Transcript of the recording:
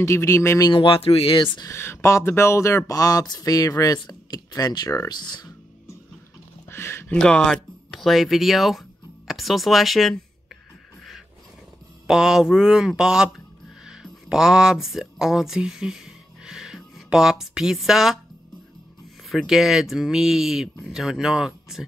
DVD making a walkthrough is Bob the Builder, Bob's Favorite Adventures. Got play video, episode selection, ballroom, Bob's Pizza, forget me, do not.